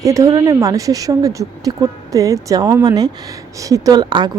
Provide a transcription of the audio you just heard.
এ ধরনের মানুষের সঙ্গে যুক্তি করতে যাওয়া মানে শীতল আগুন।